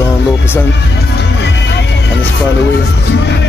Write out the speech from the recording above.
On low percent, and it's found a way.